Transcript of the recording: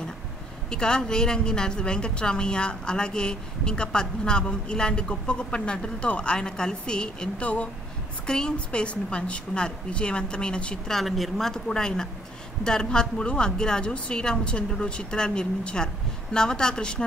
ఇక రేలంగి వెంకట్రామయ్య, అలాగే ఇంకా పద్మనాభం ఇలాంటి గొప్ప గొప్ప నటులతో ఆయన కలిసి ఎంతో స్క్రీన్ స్పేస్ను పంచుకున్నారు. విజయవంతమైన చిత్రాల నిర్మాత కూడా ఆయన. ధర్మాత్ముడు, అగ్గిరాజు, శ్రీరామచంద్రుడు చిత్రాలు నిర్మించారు. నవత కృష్ణ.